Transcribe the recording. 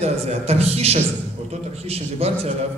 הזה, התרחיש הזה, אותו תרחיש שדיברתי עליו.